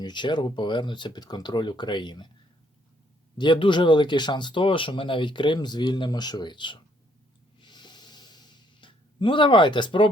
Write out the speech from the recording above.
Чергу повернуться під контроль України. Є дуже великий шанс того, що ми навіть Крим звільнимо швидше. Ну, давайте спробуємо.